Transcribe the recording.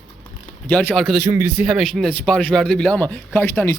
Gerçi arkadaşım birisi hemen şimdiden sipariş verdi bile ama kaç tane